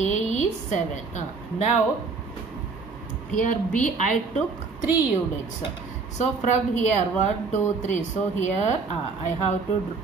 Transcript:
is 7. Now here B I took 3 units. So from here 1, 2, 3. So here I have to